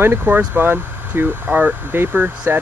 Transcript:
Going to correspond to our vapor